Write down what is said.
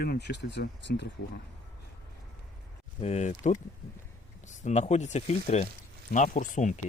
Чином чиститься центрофуга. Тут знаходяться фільтри на форсунки.